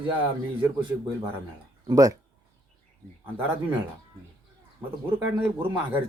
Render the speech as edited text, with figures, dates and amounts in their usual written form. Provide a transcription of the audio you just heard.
ज्या मेजर पैसे एक बैल भारा मिळाला. आणि दारात बी मिळाला. मग आता गुरु काढणार, गुरु माघारी.